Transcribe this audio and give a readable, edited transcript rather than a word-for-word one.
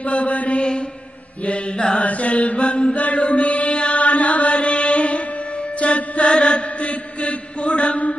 பவரே எல்லா செல்வங்களுமே ஆனவரே சக்கரத்துக்கு குடம்.